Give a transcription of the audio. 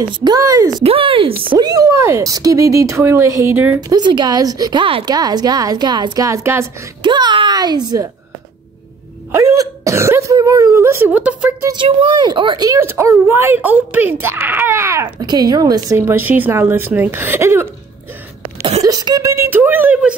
Guys, guys, what do you want? Skibidi toilet hater. Listen, guys, guys, guys, guys, guys, guys, guys, guys! Are you? That's why we were listening. What the frick did you want? Our ears are wide open. Ah! Okay, you're listening, but she's not listening. Anyway, the Skibidi toilet was.